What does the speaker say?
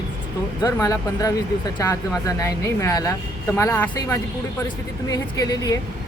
तो जर मला 15-20 दिवसाच्या आत जर माझा न्याय नाही मिळाला तर मला असंही माझी पुढील परिस्थिती तुम्ही हेच केलेली आहे.